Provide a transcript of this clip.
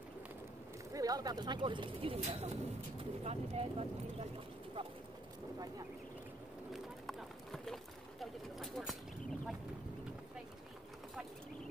It's really all about those hindquarters and he's using these so tossing his head, tossing his head, you guys don't be in trouble. Try again. No, get him, gotta get to the front quarter. Fight. His face, his feet, fight.